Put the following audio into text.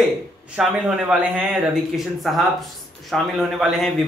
शामिल होने वाले हैं, रवि किशन साहब शामिल होने वाले हैं।